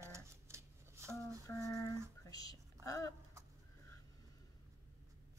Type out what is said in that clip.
Over, push it up.